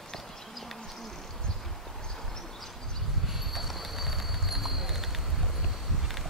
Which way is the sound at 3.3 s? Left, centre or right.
Centre.